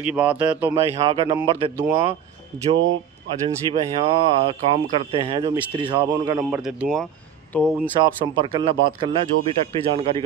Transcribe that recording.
की बात है। तो मैं यहाँ का नंबर दे दूँगा, जो एजेंसी पे यहाँ काम करते हैं जो मिस्त्री साहब हैं उनका नंबर दे दूँगा, तो उनसे आप संपर्क कर लें, बात कर लें, जो भी ट्रैक्टर की जानकारी।